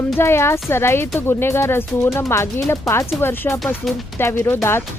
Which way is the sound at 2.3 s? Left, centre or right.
Left.